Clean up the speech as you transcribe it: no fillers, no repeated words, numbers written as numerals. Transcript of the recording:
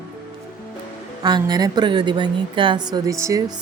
അങ്ങനെ പ്രകൃതി ഭംഗിയൊക്കെ ആസ്വദിച്ച്.